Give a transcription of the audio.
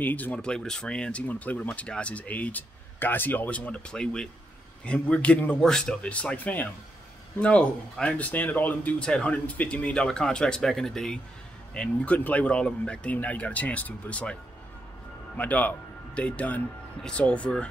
He just wanted to play with his friends. He wanted to play with a bunch of guys his age, guys he always wanted to play with. And we're getting the worst of it. It's like, fam, no. I understand that all them dudes had $150 million contracts back in the day, and you couldn't play with all of them back then. Now you got a chance to. But it's like, my dog, they done. It's over.